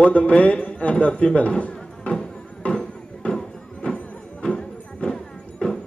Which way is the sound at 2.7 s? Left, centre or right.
Left.